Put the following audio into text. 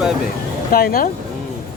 পাবে। তাই না?